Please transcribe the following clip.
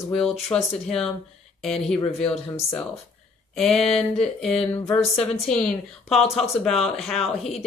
Will, trusted him, and he revealed himself. And in verse 17, Paul talks about how he